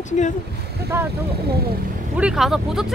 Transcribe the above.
다 저거, 어머 어머. 우리 가서 보조.